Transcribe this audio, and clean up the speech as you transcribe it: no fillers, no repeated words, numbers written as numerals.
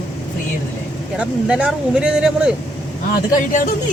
Free ആയിരുന്നില്ലേ? എടാ, ഇന്നലെ ആ റൂമിൽ നമ്മള്. ആ, അത് കഴിക്കാതൊന്നും.